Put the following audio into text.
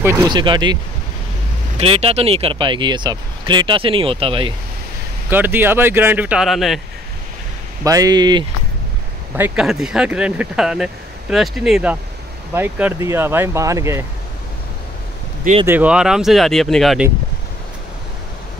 कोई दूसरी गाड़ी क्रेटा तो नहीं कर पाएगी ये सब, क्रेटा से नहीं होता भाई। कर दिया भाई ग्रैंड विटारा ने, भाई भाई कर दिया ग्रैंड विटारा ने, ट्रस्ट ही नहीं था भाई, कर दिया भाई, मान गए। ये देखो आराम से जा रही है अपनी गाड़ी।